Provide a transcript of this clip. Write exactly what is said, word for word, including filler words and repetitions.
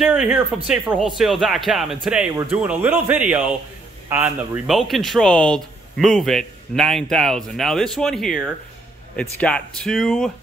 Jerry here from safer wholesale dot com, and today we're doing a little video on the remote controlled Move It nine thousand. Now this one here, it's got two